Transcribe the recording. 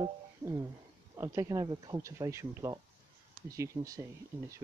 I've taken over a cultivation plot, as you can see in this.